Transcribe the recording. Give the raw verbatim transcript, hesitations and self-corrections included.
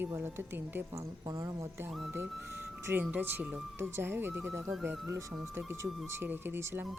বলতো, তিনটে পনেরোর মধ্যে আমাদের ট্রেনটা ছিল। তো যাই হোক, এদিকে দেখো ব্যাগগুলো সমস্ত কিছু গুছিয়ে রেখে দিয়েছিলাম।